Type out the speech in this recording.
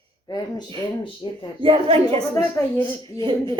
Vermiş vermiş yeter. O Yerden kesmiş. kadar da yerinde.